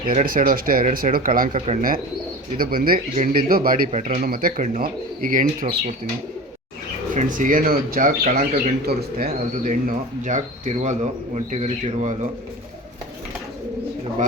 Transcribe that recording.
ಎರಡು ಸೈಡು ಅಷ್ಟೇ, ಎರಡು ಸೈಡು ಕಳಂಕ ಕಣ್ಣೆ. ಇದು ಬಂದು ಗಂಡಿದ್ದು ಬಾಡಿ ಪ್ಯಾಟ್ರನ್ನು ಮತ್ತು ಕಣ್ಣು. ಈಗ ಹೆಣ್ಣು ತೋರಿಸ್ಕೊಡ್ತೀನಿ ಫ್ರೆಂಡ್ಸ್. ಈಗೇನು ಜಾಕ್ ಕಳಂಕ ಗಂಡು ತೋರಿಸ್ದೆ, ಅದ್ರದ್ದು ಹೆಣ್ಣು ಜಾಕ್ ತಿರುವಾಲು, ಒಂಟಿಗರಿ ತಿರುವಾಲು. ಇದು.